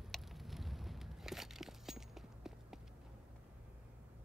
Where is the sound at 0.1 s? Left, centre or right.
Centre.